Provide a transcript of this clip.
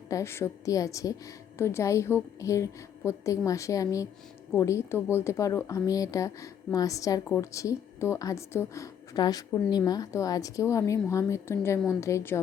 একটা শক্তি আছে। তো যাই হোক, এর প্রত্যেক মাসে আমি করি, তো বলতে পারো আমি এটা মাস্টার করছি। তো আজ তো রাস পূর্ণিমা, তো আজকেও আমি মহামৃত্যুঞ্জয় মন্ত্রের জপ।